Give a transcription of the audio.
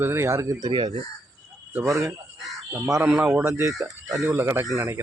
யாருக்கும் தெரியாது. இந்த பாருங்கள், இந்த மரம்லாம் உடஞ்சி தண்ணி உள்ள கிடக்குன்னு நினைக்கிறேன்.